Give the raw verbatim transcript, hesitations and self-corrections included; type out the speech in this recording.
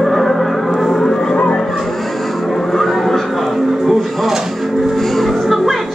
Who's her? Who's her? It's the witch.